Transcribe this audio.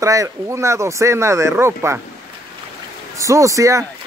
Traer una docena de ropa sucia.